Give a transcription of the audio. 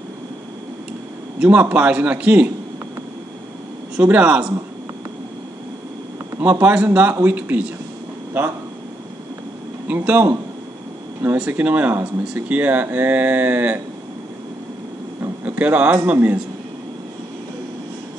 De uma página aqui sobre a asma. Uma página da Wikipedia, tá? Então, não, esse aqui não é asma, esse aqui é... Não, eu quero a asma mesmo.